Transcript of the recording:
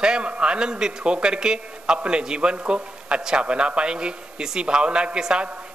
स्वयं आनंदित होकर के अपने जीवन को अच्छा बना पाएंगे। इसी भावना के साथ।